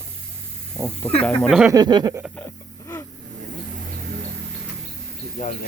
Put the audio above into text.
โอ้ตกใจหมดเลย ยอดเลย